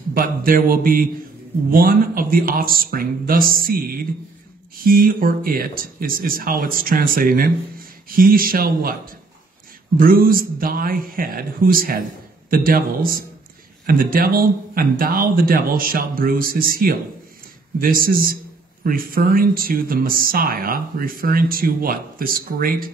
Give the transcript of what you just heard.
But there will be one of the offspring, the seed, he or it is how it's translating it. He shall what? Bruise thy head. Whose head? The devil's. And the devil, and thou the devil, shalt bruise his heel. This is referring to the Messiah, referring to what? This great